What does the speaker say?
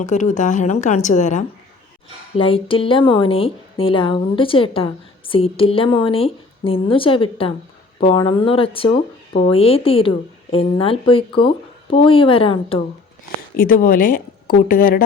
നിങ്ങൾക്കൊരു ഉദാഹരണം കാണിച്ചു തരാം. ലൈറ്റില്ല മോനെ നിലാവുണ്ട് ചേട്ടാ, സീറ്റില്ല മോനെ നിന്നു ചവിട്ടാം, പോണംന്നുറച്ചോ പോയേ തീരൂ, എന്നാൽ പൊയ്ക്കോ പോയി വരാം ട്ടോ. ഇതുപോലെ കൂട്ടുകാരുടെ.